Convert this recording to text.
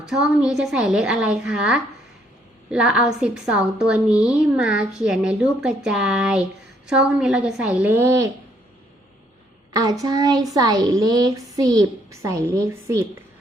ช่องนี้จะใส่เลขอะไรคะ เราเอา 12 ตัวนี้มาเขียนในรูปกระจาย ช่องนี้เราจะใส่เลข ใช่ ใส่เลข 10 ใส่เลข 10